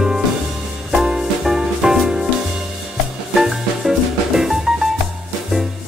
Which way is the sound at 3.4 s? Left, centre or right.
Centre.